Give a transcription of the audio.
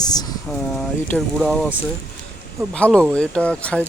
ইটের গুঁড়াও আছে। তো ভালো এটা খাই।